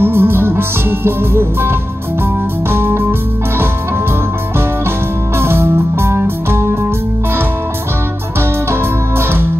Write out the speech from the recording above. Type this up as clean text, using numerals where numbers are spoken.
して。